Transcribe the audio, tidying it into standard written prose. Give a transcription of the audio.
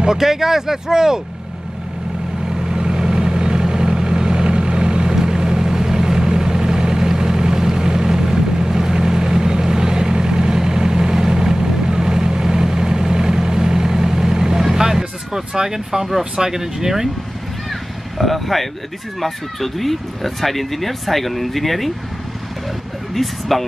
Okay guys, let's roll! Hi, this is Kurt Cygan, founder of Cygan Engineering. Hi, this is Masood Chaudhary, site engineer, Saigon Engineering. This is